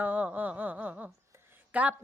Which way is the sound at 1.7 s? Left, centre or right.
Right.